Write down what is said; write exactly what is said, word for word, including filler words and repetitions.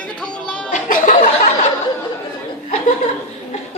個肚腩。